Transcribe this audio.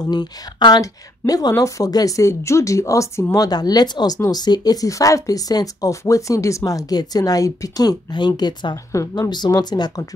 Money. And make una not forget say Judy Austin mother let us know say 85% of wetin this man get, say na him pikin na him get am. No be small thing, my country.